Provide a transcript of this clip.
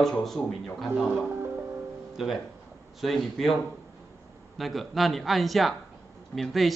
求署名，有看到吧？对不对？所以你不用那个，那你按一下免费。